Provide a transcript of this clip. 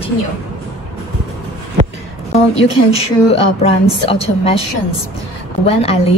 Continue. You can choose brands automations. When I leave.